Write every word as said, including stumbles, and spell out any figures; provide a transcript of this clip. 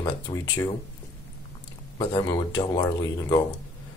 At three two, but then we would double our lead and go.